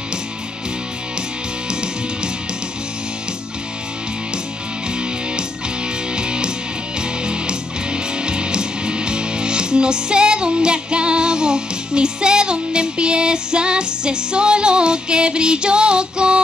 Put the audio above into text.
No sé dónde acabo, ni sé dónde empiezas, sé solo que brillo.